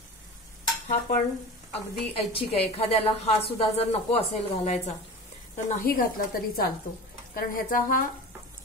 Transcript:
हा पण अगदी ऐच्छिक आहे, एखाद्याला हा सुद्धा जर नको असेल घालायचा तर नाही घातला तरी चालतो, कारण ह्याचा हा.